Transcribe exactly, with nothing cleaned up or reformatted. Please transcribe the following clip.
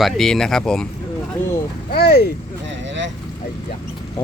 วัสดีนะครับผม โอ้โหเฮ้ย เห็นไหม ไอ้ยะ